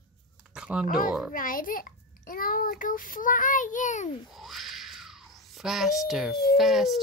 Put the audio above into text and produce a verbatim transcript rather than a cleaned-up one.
Condor. I'll ride it and I will go flying. Faster, faster.